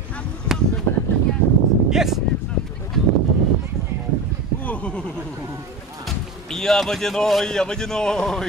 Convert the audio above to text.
Yes. Я водяной, я водяной.